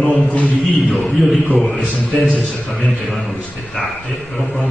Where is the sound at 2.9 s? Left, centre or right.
Centre.